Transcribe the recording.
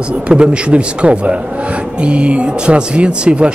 Problemy środowiskowe i coraz więcej właśnie.